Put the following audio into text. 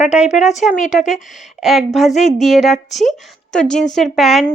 টাইপের আছে, আমি এটাকে এক ভাঁজেই দিয়ে রাখছি। তো জিন্সের প্যান্ট।